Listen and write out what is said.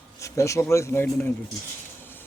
Special price 99 rupees.